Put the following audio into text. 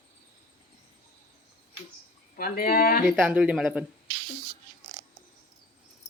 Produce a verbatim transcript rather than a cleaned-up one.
पांड्या. दे तांदूळ दे मला पण.